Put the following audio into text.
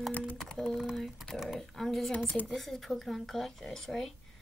Collectors. I'm just gonna say this is Pokemon Collectors, right?